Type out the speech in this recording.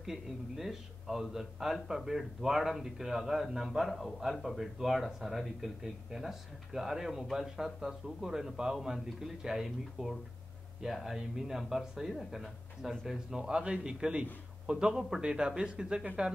کې English او د alphabet دواړه هم لیکل، هغه نمبر او alphabet دواړه سره لیکل کېږي که نه. که هر یو موبایل شاته تاسو وګورئ، نو په هغه باندې لیکلي چې IMEI code یا IMEI number، صحیح ده که نه؟ Sentence نو هغه لیکلي، خو دغه په database کې ځکه کار.